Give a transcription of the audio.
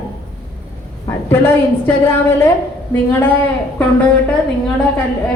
മറ്റുള്ള ഇൻസ്റ്റാഗ്രാമിൽ നിങ്ങളെ കൊണ്ടുപോയിട്ട് നിങ്ങളുടെ.